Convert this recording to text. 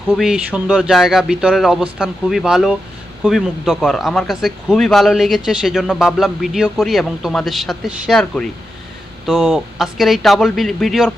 খুবই সুন্দর জায়গা, ভিতরের অবস্থান খুবই ভালো, খুবই মুগ্ধকর। আমার কাছে খুবই ভালো লেগেছে, সেজন্য ভাবলাম ভিডিও করি এবং তোমাদের সাথে শেয়ার করি। তো আজকের এই ট্রাভেল ভিডিওর।